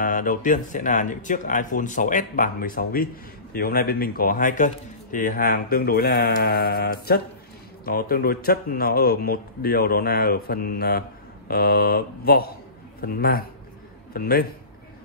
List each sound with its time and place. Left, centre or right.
0.0 s speech: left